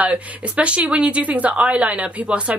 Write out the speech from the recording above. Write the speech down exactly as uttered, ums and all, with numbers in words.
Especially when you do things like eyeliner, people are so